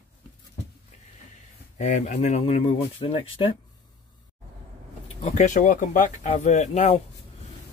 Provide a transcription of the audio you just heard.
And then I'm going to move on to the next step. Okay, so welcome back. I've now